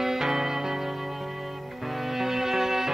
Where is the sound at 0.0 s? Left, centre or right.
Centre.